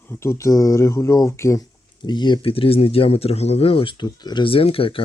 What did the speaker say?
Тут регульовки є під різний діаметр голови. Ось тут резинка, яка